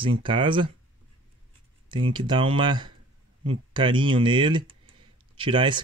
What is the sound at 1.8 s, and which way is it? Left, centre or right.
Speech, centre.